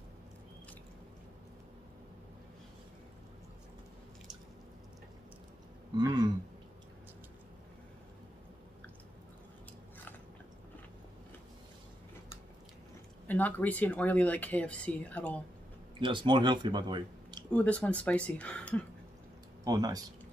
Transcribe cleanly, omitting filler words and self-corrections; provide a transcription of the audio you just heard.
And not greasy and oily like KFC at all. Yeah, it's more healthy, by the way. Ooh, this one's spicy. Oh, nice.